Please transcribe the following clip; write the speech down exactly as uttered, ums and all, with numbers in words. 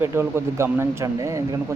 పెట్టే వాళ్ళు కొద్దిగా గమనించండి, ఎందుకంటే.